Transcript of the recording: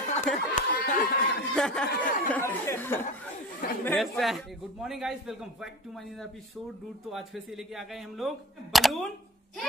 Yes sir. Good morning guys, welcome back to my new episode. Dude, तो आज फिर से लेके आ गए हम लोग बलून।